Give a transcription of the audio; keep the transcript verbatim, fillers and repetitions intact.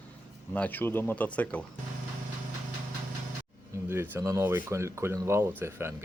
На чудо мотоцикл. Дивіться, на новий коль- колінвал оцей Фенгель.